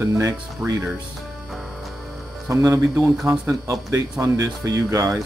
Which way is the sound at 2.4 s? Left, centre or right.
Right.